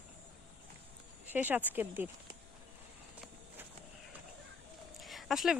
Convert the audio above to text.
শেষ আজকের দিন। আসলে।